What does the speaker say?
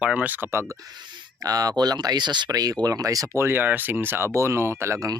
farmers, kapag kulang tayo sa spray, kulang tayo sa foliar, same sa abono, talagang